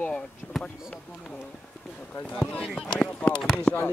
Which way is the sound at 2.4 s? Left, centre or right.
Centre.